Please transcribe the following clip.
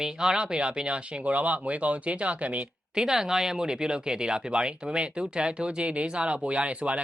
အာဟာရဗေဒပညာရှင်ကိုတော့မှမွေကုန်ကြေးကျခံပြီးသီးသန့်ငှားရမ်းမှုတွေပြုလုပ်ခဲ့သေးတာဖြစ်ပါတယ်။ဒါပေမဲ့သူ့ထက်ထိုးကြေးလေးစားတော့ပိုရတဲ့စူဝါရ